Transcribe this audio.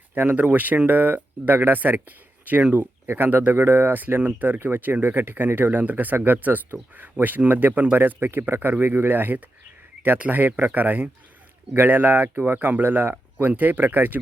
त्यानंतर वशिंड दगडासारखी चेंडू, एखादा दगड असल्यानंतर किंवा चेंडू एका ठिकाणी ठेवल्यानंतर कसा गच्च असतो, वशिंडमध्ये पण बऱ्याचपैकी प्रकार वेगवेगळे आहेत, त्यातला हा एक प्रकार आहे. गळ्याला किंवा कांबळाला कोणत्याही प्रकारची.